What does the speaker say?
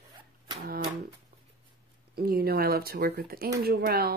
You know I love to work with the angel realm.